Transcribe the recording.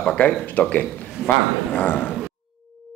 Pakai stoking. Faham? Ha.